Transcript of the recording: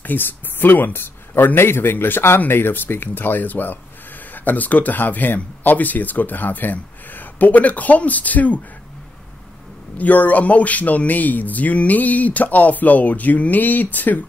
He's fluent or native English and native speaking Thai as well. And it's good to have him. Obviously, it's good to have him. But when it comes to your emotional needs, you need to offload. You need to